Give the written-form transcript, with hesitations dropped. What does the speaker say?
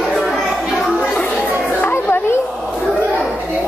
Hi, buddy.